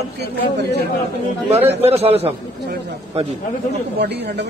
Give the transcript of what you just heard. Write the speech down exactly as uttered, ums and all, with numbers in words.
मेरे मेरा साले साहब। हाँ जी। Body hand.